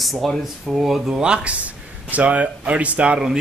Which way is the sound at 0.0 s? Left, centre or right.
Centre.